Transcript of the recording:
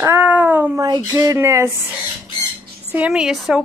Oh my goodness. Sammy is so